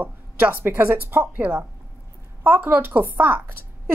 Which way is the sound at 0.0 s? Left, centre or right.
Right.